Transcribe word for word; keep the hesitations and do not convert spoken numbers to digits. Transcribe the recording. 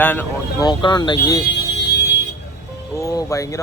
നോക്കണുണ്ടെങ്കിൽ ഓ ഭയങ്കര.